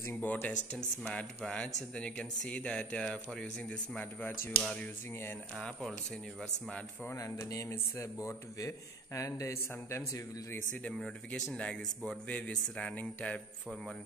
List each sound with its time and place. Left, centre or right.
0.0 s speech: left
1.0 s speech: centre
5.6 s speech: centre
7.2 s a man's voice: left
10.7 s speech: centre
11.0 s speech: centre